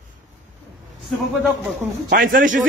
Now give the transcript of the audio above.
Să vă văd acum cum zice. Mai înțeles ce zic?